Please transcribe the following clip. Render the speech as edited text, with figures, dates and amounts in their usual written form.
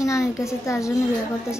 নানির কাছে তার জন্য বিয়ে করতে।